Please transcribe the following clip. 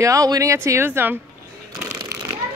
Yo, we didn't get to use them.